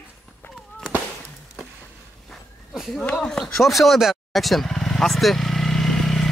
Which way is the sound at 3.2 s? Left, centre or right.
Centre.